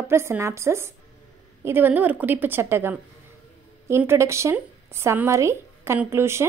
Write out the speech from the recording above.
அப்புறம் சினாப்சஸ். இது வந்து ஒரு குறிப்பு சட்டகம். Introduction, summary, conclusion.